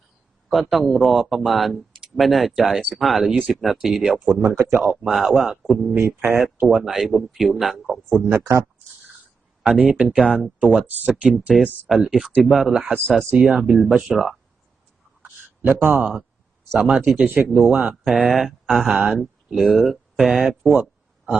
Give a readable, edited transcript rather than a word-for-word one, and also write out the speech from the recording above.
ก็ต้องรอประมาณไม่แน่ใจ 15 หรือ 20 นาทีเดี๋ยวผลมันก็จะออกมาว่าคุณมีแพ้ตัวไหนบนผิวหนังของคุณนะครับ อันนี้เป็นการตรวจ skin test الاختبار الحساسية بالبشرة แล้วก็สามารถที่จะเช็คดูว่าแพ้อาหารหรือแพ้พวก